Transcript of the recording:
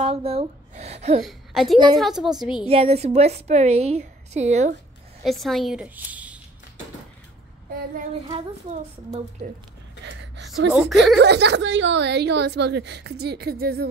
Though. I think that's how it's supposed to be. Yeah, this whispering to you. It's telling you to shh. And then we have this little smoker. Smoker? That's what you call it. You call it smoker. Because there's a